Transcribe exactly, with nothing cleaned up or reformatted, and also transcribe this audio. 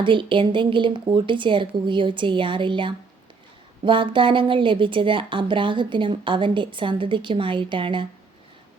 അതിൽ എന്തെങ്കിലും കൂട്ടിച്ചേർക്കുകയോ ചെയ്യാറില്ല. വാഗ്ദാനങ്ങൾ ലഭിച്ചത് അബ്രാഹത്തിനും അവന്റെ സന്തതിക്കുമായിട്ടാണ്.